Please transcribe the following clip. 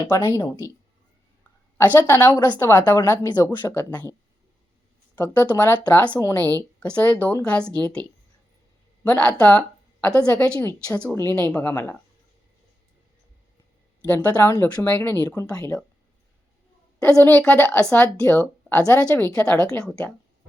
कल्पनाही नव्हती. अशा तणावग्रस्त वातावरणात मी जगू शकत नाही. फक्त तुम्हाला त्रास होऊ नये कसं ते दोन घास गिळते. पण आता आता जगायची इच्छाच उरली नाही बघा मला. गणपतरावांनी लक्ष्मीबाईकडे निरखून पाहिलं. त्या जणू एखाद्या असाध्य आजाराच्या विळख्यात अडकल्या होत्या.